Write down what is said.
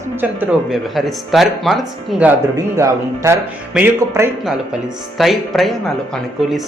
చింతతో వ్యవహరిస్తారు. మానసికంగా దృఢంగా ఉంటారు. మీ యొక్క ప్రయత్నాలు ఫలిస్తాయి. ప్రయాణాలు అనుకూలిస్తాయి.